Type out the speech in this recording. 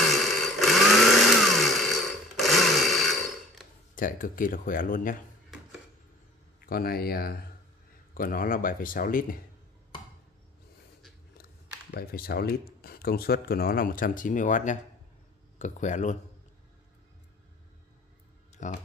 Chạy cực kỳ là khỏe luôn nhé. Con này của nó là 7,6 lít này. 7,6 lít, công suất của nó là 190W nhé. Cực khỏe luôn. Đó.